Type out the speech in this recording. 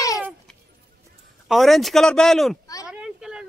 Orange color balloon. Orange color.